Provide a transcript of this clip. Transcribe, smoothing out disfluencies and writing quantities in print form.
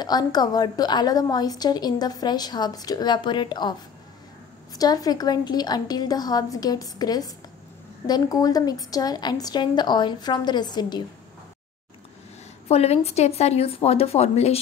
Uncovered to allow the moisture in the fresh herbs to evaporate off. Stir frequently until the herbs get crisp. Then cool the mixture and strain the oil from the residue. Following steps are used for the formulation.